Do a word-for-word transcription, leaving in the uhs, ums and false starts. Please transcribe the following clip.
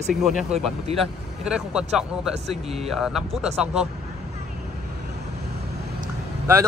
Sinh luôn nhé, hơi bẩn một tí đây. Nhưng cái đây không quan trọng đâu, vệ sinh thì năm phút là xong thôi. Đây.